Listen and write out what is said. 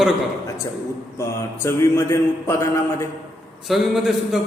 फरक होता. अच्छा, चवीमध्ये आणि उत्पादनामध्ये? चवीमध्ये सुद्धा.